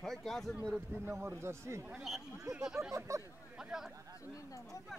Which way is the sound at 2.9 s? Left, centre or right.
Right.